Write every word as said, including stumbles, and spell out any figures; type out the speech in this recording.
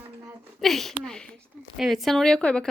Bakın arkadaşlar. Evet, sen oraya koy bakalım.